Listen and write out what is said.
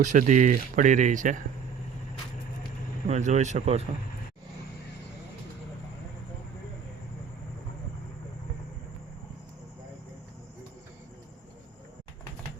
ઔષધિ પડી રહી છે, તમે જોઈ શકો છો.